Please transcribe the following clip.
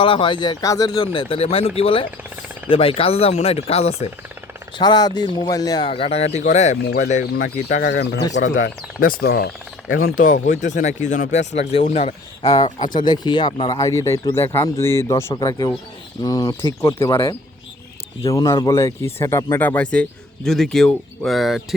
বলা হয় যে কাজের জন্যে, তাহলে মাইনু কি বলে যে ভাই কাজে যাবো না, একটু কাজ আছে। সারাদিন মোবাইল নিয়ে ঘাটাঘাটি করে, মোবাইলে নাকি টাকা ইনকাম করা যায়, ব্যস্ত হয়। এখন তো হইতেছে না, কি যেন প্যাঁচ লাগছে ওনার। আচ্ছা দেখি আপনার আইডিটা একটু দেখান, যদি দর্শকরা কেউ ঠিক করতে পারে যে ওনার বলে কি সেট আপ মেট আপ পাইছে, যদি কেউ ঠিক।